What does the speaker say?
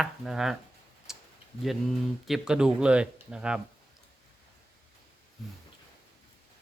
นะฮะ เย็นเจ็บกระดูกเลยนะครับ